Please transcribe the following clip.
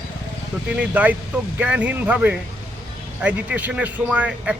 তো তিনি দায়িত্ব জ্ঞানহীনভাবে অ্যাজিটেশনের সময় এক।